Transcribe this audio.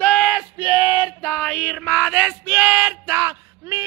Despierta, Irma, despierta.